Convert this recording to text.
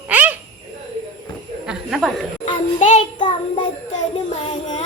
എന്നാ പാട്ട്. അമ്പേ കൊമ്പത്തൊരു മാങ്ങ.